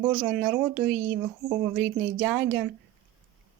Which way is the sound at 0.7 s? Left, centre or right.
Right.